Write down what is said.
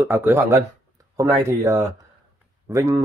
Áo cưới Hoàng Ngân. Hôm nay thì Vinh.